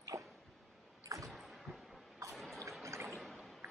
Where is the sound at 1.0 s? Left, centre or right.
Right.